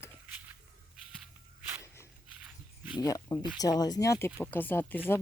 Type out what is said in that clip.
Я обіцяла зняти, показати.